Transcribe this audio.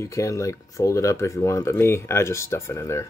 You can like fold it up if you want, but me, I just stuff it in there.